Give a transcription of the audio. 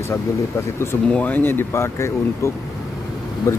Disabilitas itu semuanya dipakai untuk.